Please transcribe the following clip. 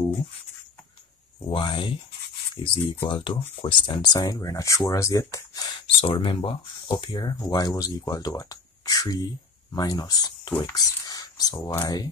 Y is equal to question sign, we're not sure as yet. So remember, up here y was equal to what? 3 minus 2x. So y